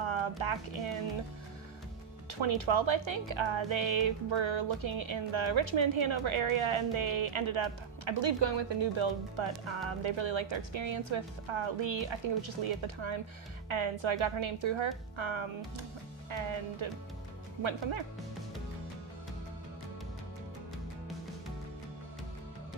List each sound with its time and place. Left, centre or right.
0.0 s a sound: right
0.4 s speech: right
2.4 s speech: right